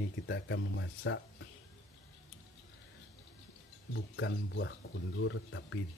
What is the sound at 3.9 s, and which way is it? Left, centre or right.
Speech, left.